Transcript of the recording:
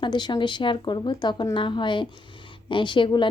আপনাদের সঙ্গে শেয়ার করব, তখন না হয় সেগুলো।